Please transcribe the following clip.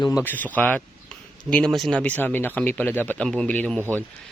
Nung magsusukat. Hindi naman sinabi sa amin na kami pala dapat ang bumili ng muhon.